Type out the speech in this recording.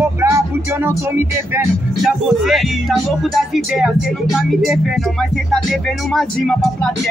Cobrar porque eu não tô me devendo. Já você tá louco das ideias, cê não tá me devendo, mas cê tá devendo uma zima pra plateia.